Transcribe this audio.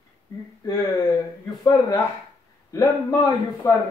Yuferrah lemma yuferrah.